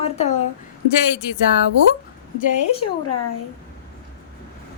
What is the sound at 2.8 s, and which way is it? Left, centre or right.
Speech, left.